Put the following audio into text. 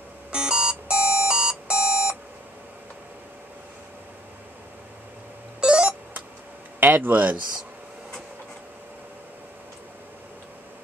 Edwards.